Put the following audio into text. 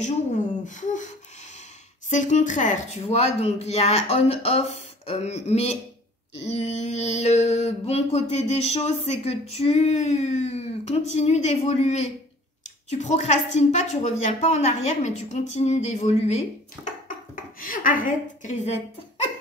Jours où c'est le contraire, tu vois. Donc, il y a un on-off, mais le bon côté des choses, c'est que tu continues d'évoluer. Tu procrastines pas, tu reviens pas en arrière, mais tu continues d'évoluer. Arrête, Grisette.